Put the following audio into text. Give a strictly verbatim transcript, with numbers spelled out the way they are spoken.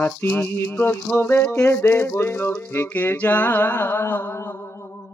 হাতি প্রথমে কেঁদে বলল, থেকে যাও।